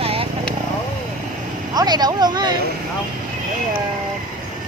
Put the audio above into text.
Ổ đầy đủ luôn á. Không.